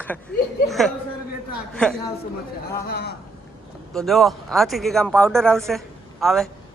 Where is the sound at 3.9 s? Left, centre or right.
Centre.